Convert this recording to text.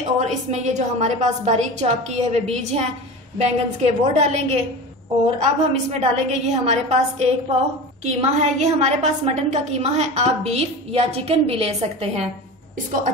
और इसमें ये जो हमारे पास बारीक चॉप किए हुए बीज हैं बैंगन के वो डालेंगे। और अब हम इसमें डालेंगे ये हमारे पास 1 पाव कीमा है, ये हमारे पास मटन का कीमा है, आप बीफ या चिकन भी ले सकते हैं। इसको।